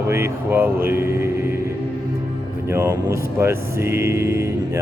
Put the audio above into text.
І хвали, в ньому спасіння.